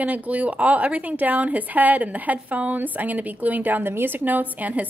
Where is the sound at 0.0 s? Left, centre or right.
Right.